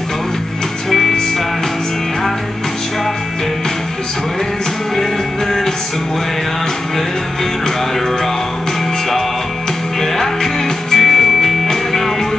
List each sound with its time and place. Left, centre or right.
0.8 s music: centre
10.1 s music: centre